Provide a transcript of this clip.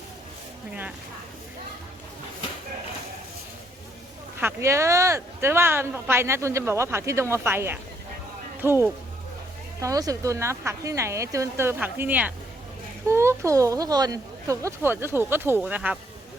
เป็นไง ผักเยอะจะว่าไปนะตุนจะบอกว่าผักที่ดงมะไฟอ่ะ ถูก ต้องรู้สึกตุนนะ ผักที่ไหนจูนเจอผักที่เนี่ย ถูกถูกทุกคนถูกก็ถูกจะถูกก็ถูกนะครับ